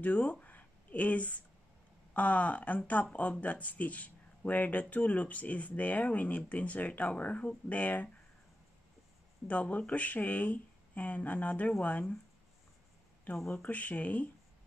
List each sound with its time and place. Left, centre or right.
0.0 s speech: left
9.5 s speech: left
13.5 s speech: left